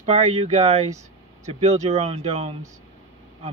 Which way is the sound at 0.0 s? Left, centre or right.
Right.